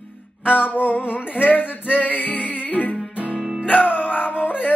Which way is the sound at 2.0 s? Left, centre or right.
Left.